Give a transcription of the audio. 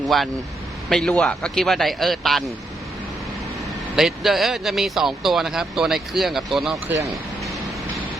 วันไม่รั่ว ก็คิดว่า dryer ตัน dryer จะมี2ตัวนะครับ ตัวในเครื่องกับตัวนอกเครื่อง